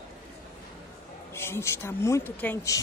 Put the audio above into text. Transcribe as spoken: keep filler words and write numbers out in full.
Gente, tá muito quente.